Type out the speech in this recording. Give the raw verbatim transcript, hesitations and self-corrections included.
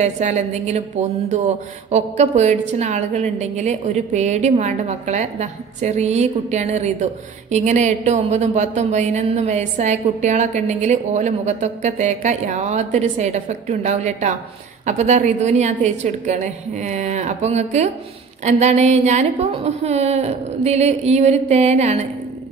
തേച്ചാൽ എന്തെങ്കിലും പൊന്തുവോ ഒക്കെ പേടിച്ചുന്ന ആളുകളുണ്ടെങ്കിൽ ഒരു പേടിയും വേണ്ട മക്കളെ. ദാ ചെറിയ കുട്ടിയാണ് റിതു. ഇങ്ങനെ എട്ടും ഒമ്പതും പത്തും പതിനൊന്നും വയസ്സായ കുട്ടികളൊക്കെ ഉണ്ടെങ്കിൽ ഓലെ മുഖത്തൊക്കെ തേക്കാൻ യാതൊരു സൈഡ് എഫക്റ്റും ഉണ്ടാവില്ല കേട്ടോ. അപ്പോൾ ദാ റിതുവിന് ഞാൻ തേച്ച് കൊടുക്കുകയാണ്. അപ്പോൾ നിങ്ങൾക്ക് എന്താണ്, ഞാനിപ്പോൾ ഇതിൽ ഈ ഒരു തേനാണ്.